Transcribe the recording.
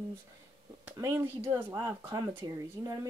Mainly he does live commentaries, you know what I mean?